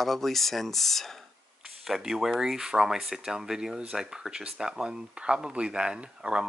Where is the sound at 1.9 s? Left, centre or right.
Centre.